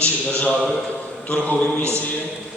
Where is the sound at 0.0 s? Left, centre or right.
Left.